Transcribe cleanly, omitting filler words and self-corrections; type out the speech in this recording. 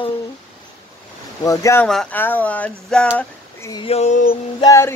Huwag kang maawa sa iyong sarili.